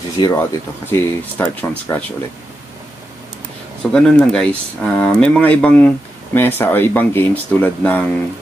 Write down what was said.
Zero out ito kasi start from scratch ulit. So, ganun lang guys. May mga ibang mesa o ibang games tulad ng